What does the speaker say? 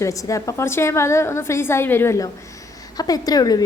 വെച്ചത്. അപ്പോൾ കുറച്ച് കഴിയുമ്പോൾ അത് ഒന്ന് ഫ്രീസായി വരുമല്ലോ. അപ്പോൾ ഇത്രയേ ഉള്ളൂ.